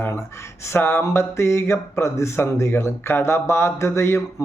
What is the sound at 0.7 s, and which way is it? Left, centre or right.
Speech, left.